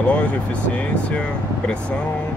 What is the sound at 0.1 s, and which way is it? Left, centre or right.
Speech, centre.